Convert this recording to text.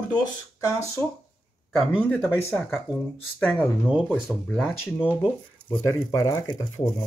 Dos kaso, kaminda ta bai saka un stengel nobo, esta un blachi nobo, bo ta ripará ku ta forma.